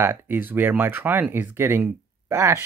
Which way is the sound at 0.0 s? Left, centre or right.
Right.